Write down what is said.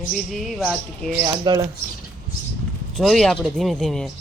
બીજી વાત કે આગળ જોઈએ આપણે ધીમે ધીમે.